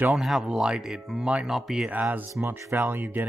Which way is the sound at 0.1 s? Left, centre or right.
Centre.